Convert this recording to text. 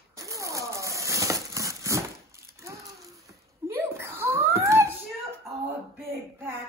Cool. New cars? Oh, a big pack.